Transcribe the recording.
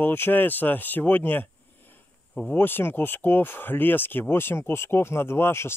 Получается сегодня 8 кусков лески, 8 кусков на 2,